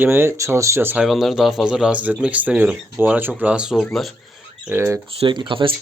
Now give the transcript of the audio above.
Yemeye çalışacağız. Hayvanları daha fazla rahatsız etmek istemiyorum. Bu ara çok rahatsız oldular. Sürekli kafes.